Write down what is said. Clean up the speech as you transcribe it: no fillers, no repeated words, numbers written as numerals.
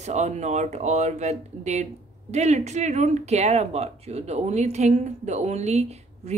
Or not, or whether they literally don't care about you. The only